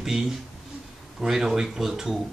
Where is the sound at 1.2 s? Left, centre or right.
Centre.